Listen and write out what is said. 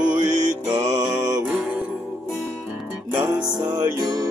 Ikaw nasa.